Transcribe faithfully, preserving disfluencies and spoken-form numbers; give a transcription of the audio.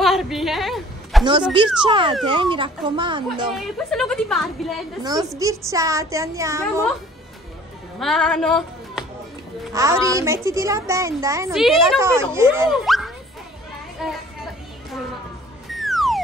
Barbie, eh? Non sbirciate, eh, mi raccomando. Eh, questo è il logo di Barbie Land. Non sbirciate, andiamo. Andiamo. Mano. Auri, mettiti la benda, eh, non te la sì, non togliere. Uh. Eh,